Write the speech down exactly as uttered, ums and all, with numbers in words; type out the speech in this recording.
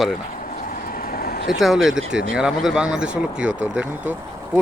পারে না। এটা হলো এদের ট্রেনিং। আর আমাদের বাংলাদেশ হলো কি হতো দেখেন তো।